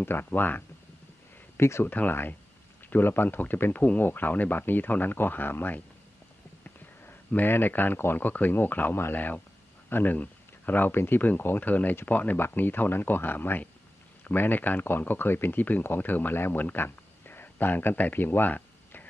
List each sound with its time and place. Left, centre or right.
0.0 s speech: left
1.6 s speech: left
1.9 s speech: left